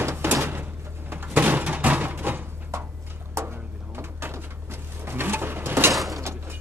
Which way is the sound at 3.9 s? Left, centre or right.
Right.